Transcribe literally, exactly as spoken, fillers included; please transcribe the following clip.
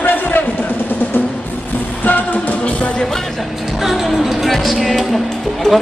Pra direita, todo mundo pra direita, todo mundo pra esquerda. Agora.